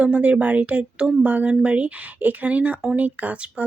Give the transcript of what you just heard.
আমাদের বাড়িটা একদম বাগান বাড়ি, এখানে না অনেক গাছপালা।